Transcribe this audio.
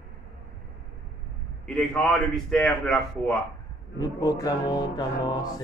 Il est grand le mystère de la foi. Nous proclamons ta mort,